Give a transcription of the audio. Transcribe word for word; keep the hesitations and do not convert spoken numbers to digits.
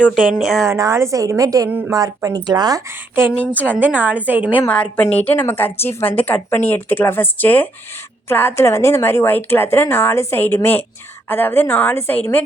Ten நாலு சைடுமே ten mark பண்ணிக்கலாம். டென் இன்ச் வந்து நாலு சைடுமே மார்க் பண்ணிவிட்டு நம்ம கர்ச்சீஃப் வந்து கட் பண்ணி எடுத்துக்கலாம். ஃபஸ்ட்டு கிளாத்தில் வந்து இந்த மாதிரி ஒயிட் கிளாத்தில் நாலு சைடுமே, அதாவது நாலு சைடுமே.